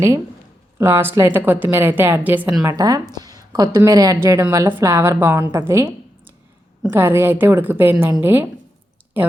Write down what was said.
లాస్ట్లో అయితే కొత్తిమీర అయితే యాడ్ చేశాను అనమాట. కొత్తిమీర యాడ్ చేయడం వల్ల ఫ్లేవర్ బాగుంటుంది. కర్రీ అయితే ఉడికిపోయిందండి.